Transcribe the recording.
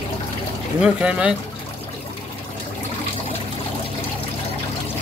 You okay, mate?